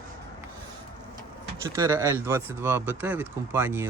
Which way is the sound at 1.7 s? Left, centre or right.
Centre.